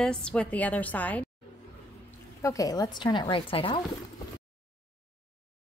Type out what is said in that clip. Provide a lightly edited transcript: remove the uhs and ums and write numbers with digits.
This with the other side. Okay, let's turn it right side out.